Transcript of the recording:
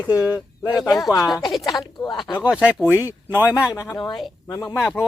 คือไร่ละตันกว่า ได้ตันกว่า แล้วก็ใช้ปุ๋ยน้อยมากนะครับ น้อย น้อยมากๆเพราะ